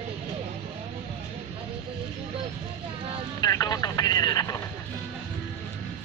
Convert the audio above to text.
लड़कों को टोपी दे दे उसको।